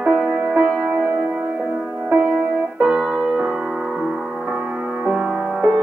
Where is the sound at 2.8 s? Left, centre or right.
Centre.